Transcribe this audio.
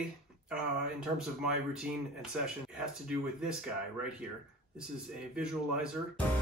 In terms of my routine and session, it has to do with this guy right here. This is a Visualizer.